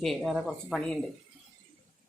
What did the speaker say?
വേറെ കുറച്ച് പണിയുണ്ട്.